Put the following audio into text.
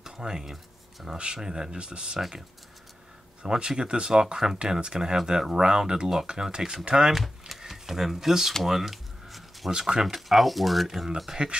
Plane, and I'll show you that in just a second. So once you get this all crimped in, it's going to have that rounded look. It's going to take some time. And then this one was crimped outward in the picture.